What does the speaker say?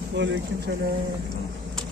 Aleyküm selam.